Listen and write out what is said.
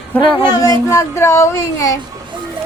Ang lapit mag-drawing eh.